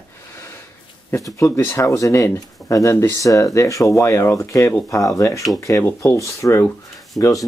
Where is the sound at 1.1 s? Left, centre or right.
Left.